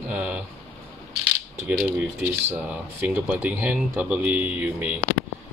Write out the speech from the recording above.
Together with this finger pointing hand, probably you may